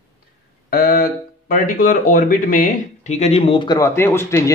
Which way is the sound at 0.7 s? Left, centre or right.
Left.